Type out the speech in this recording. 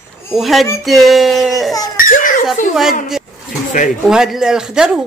وهاد صافي، وهاد الخضر.